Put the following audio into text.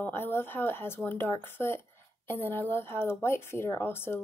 I love how it has one dark foot, and then I love how the white feet are also